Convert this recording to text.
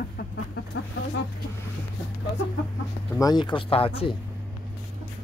Cosa? Cosa? Magna i crostacei.